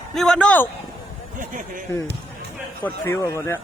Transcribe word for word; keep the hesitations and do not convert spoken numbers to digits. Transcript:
ลิวันโด โคตรพริ้วอ่ะคนเนี้ย